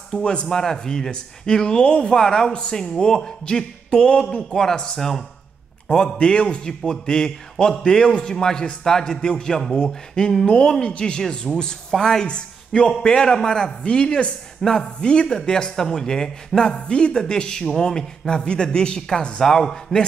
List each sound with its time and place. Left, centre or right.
0.1 s a man's voice: left
0.5 s a man's voice: centre
10.4 s a man's voice: left
14.6 s speech: centre
15.0 s a man's voice: left